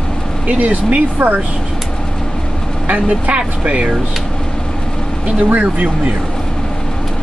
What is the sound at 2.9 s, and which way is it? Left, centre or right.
Speech, right.